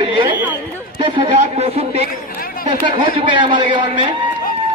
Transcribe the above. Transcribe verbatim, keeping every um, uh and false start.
दस हजार दो सौ तेईस दर्शक हो चुके हैं हमारे ग्राउंड में।